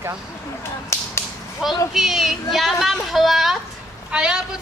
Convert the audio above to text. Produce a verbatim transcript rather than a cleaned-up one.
Holky, já mám hlad. A já.